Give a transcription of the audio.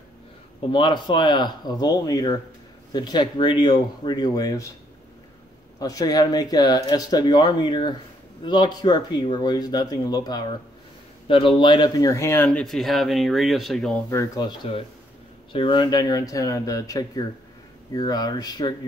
We'll modify a voltmeter to detect radio waves. I'll show you how to make a SWR meter. It's all QRP, where it weighs nothing, low power. That'll light up in your hand if you have any radio signal very close to it. So you run it down your antenna to check your restrict.